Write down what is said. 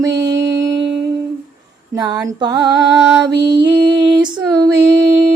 நான் பாவி இயேசுவே.